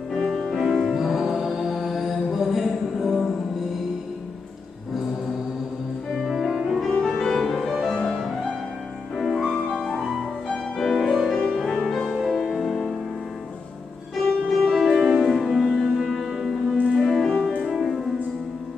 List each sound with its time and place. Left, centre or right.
0.1 s music: centre
0.6 s music: centre
6.1 s music: centre
7.0 s music: centre
14.1 s music: centre
15.0 s music: centre
15.2 s music: centre
17.4 s music: centre
17.6 s music: centre